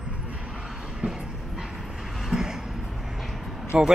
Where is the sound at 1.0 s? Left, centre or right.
Centre.